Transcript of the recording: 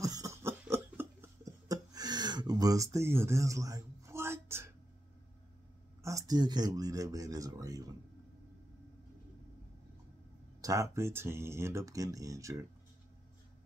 But still, that's like, what? I still can't believe that man is a Raven. Top 15, end up getting injured.